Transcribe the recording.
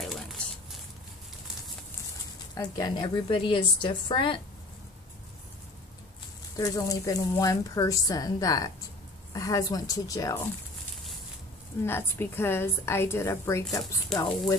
Again, everybody is different. There's only been one person that has went to jail. And that's because I did a breakup spell with